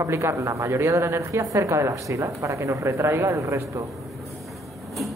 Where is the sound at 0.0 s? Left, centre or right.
Right.